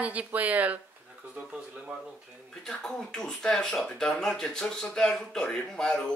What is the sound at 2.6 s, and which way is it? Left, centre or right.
Speech, centre.